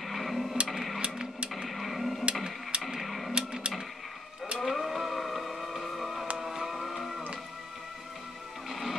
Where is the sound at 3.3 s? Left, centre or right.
Right.